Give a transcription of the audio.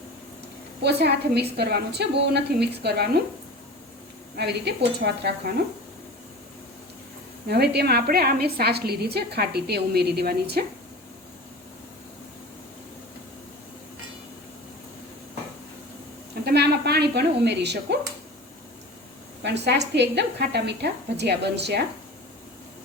પોછા હાથે મિક્સ કરવાનું છે, બહુ નથી મિક્સ કરવાનું. આવી રીતે પોછો હાથ રાખવાનો. હવે તેમાં આપણે આ મેં છાશ લીધી છે ખાટી, તે ઉમેરી દેવાની છે. તમે આમાં પાણી પણ ઉમેરી શકો, પણ છાશથી એકદમ ખાટા મીઠા ભજીયા બનશે આ.